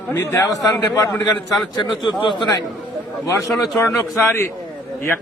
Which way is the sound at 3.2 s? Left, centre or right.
Left.